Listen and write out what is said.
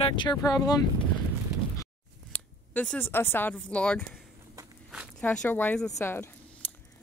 Deck chair problem. This is a sad vlog. Tasha, why is it sad?